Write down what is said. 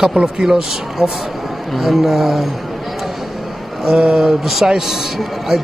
Couple of kilos off, and the size, I